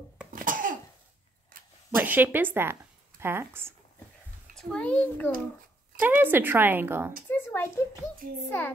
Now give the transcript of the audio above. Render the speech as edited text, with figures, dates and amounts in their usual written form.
What shape is that, Pax? Triangle. That is a triangle. Just like a pizza.